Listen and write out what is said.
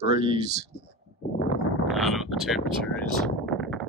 Breeze. I don't know what the temperature is.